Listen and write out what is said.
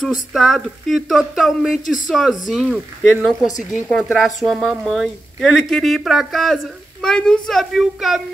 Assustado e totalmente sozinho. Ele não conseguia encontrar sua mamãe. Ele queria ir para casa, mas não sabia o caminho.